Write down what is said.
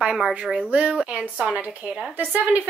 by Marjorie Liu and Sana Takeda. The 75th